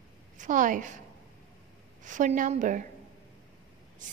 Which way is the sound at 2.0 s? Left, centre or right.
Right.